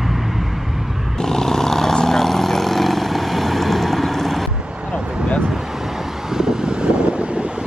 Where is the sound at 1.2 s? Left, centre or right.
Centre.